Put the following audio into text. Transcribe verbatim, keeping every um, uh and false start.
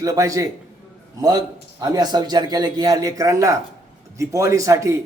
पाहिजे. मग आम्ही असा विचार केला की ह्या लेकरांना दीपावलीसाठी.